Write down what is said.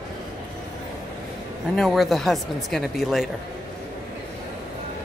I know where the husband's going to be later.